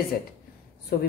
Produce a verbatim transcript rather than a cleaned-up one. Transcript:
Z. So we